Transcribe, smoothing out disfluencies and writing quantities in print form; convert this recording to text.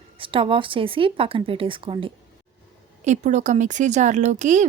Stove off చేసి పక్కన పెట్టేసుకోండి. ఇప్పుడు ఒక మిక్సీ జార్లోకి